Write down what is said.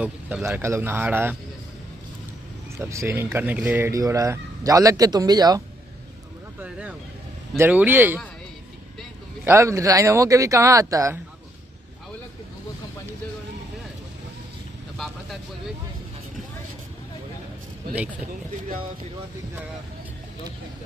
सब लड़का लोग नहा रहा है, सब स्विमिंग करने के लिए रेडी हो रहा है। जाओ लग के तुम भी जाओ, जरूरी है। अब डायनामो के भी कहाँ आता है। देख सकते हैं।